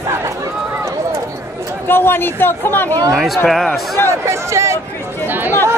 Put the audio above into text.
Go, Juanito. Come on, Nice pass. Go, Christian. Come on.